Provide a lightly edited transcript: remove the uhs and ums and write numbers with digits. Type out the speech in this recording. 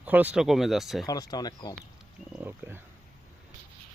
খরচটা কমে যাচ্ছে। খরচটা অনেক কম। ওকে।